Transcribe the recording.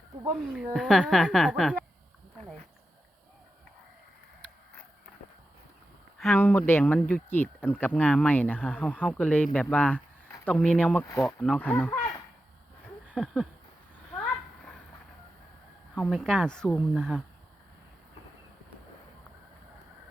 กูบ่มีเงินกูบ่เชื่อจังได หังมดแดงมันอยู่จิตอันกับงาไม้นะคะเฮาก็เลยแบบว่าต้องมีแนวมาเกาะเนาะค่ะเนาะ เฮาไม่กล้าซูมนะคะ